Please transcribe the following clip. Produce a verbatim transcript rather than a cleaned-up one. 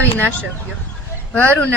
ના શક્યો. ભર.